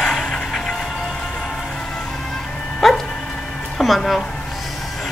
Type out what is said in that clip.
What? Come on now.